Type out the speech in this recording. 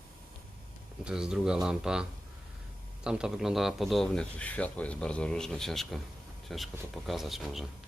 To jest druga lampa. Tamta wyglądała podobnie, tu światło jest bardzo różne, ciężko to pokazać może.